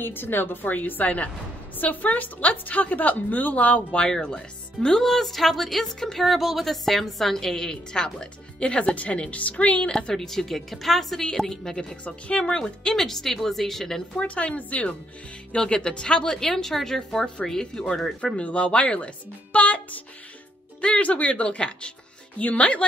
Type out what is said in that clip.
Need to know before you sign up. So first, let's talk about Mulaw Wireless. Mulaw's tablet is comparable with a Samsung A8 tablet. It has a 10-inch screen, a 32 gig capacity, an 8 megapixel camera with image stabilization and 4x zoom. You'll get the tablet and charger for free if you order it from Mulaw Wireless. But there's a weird little catch. You might